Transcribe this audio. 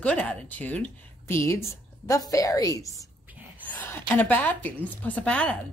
Good attitude feeds the fairies. Yes. And a bad feelings plus a bad attitude.